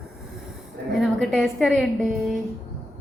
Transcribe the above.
ഇനി നമുക്ക് ടേസ്റ്റ് അറിയണ്ടേ?